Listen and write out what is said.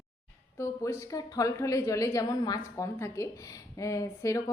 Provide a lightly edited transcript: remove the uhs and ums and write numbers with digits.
তো পরিষ্কার ঠলঠলে জলে যেমন মাছ কম থাকে, সেরকম।